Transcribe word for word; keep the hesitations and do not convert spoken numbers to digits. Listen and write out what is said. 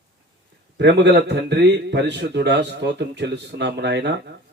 ప్రేమగల తండ్రి, పరిశుద్ధుడా, స్తోత్రం చెల్లిస్తున్నాము నాయన.